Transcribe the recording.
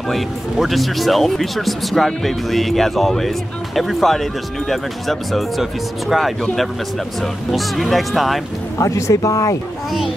Or just yourself. Be sure to subscribe to Baby League as always. Every Friday there's a new Dadventures episode, so if you subscribe, you'll never miss an episode. We'll see you next time. Audrey, say bye. Bye.